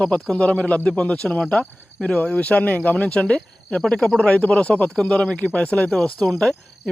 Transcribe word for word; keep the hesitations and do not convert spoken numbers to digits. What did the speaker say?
పథకం ద్వారా మీరు లబ్ధి పొందొచ్చు అనమాట. మీరు ఈ విషయాన్ని గమనించండి. ఎప్పటికప్పుడు రైతు భరోసా పథకం ద్వారా మీకు ఈ పైసలు అయితే వస్తూ ఉంటాయి.